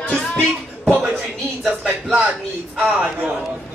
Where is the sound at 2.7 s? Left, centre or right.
Right.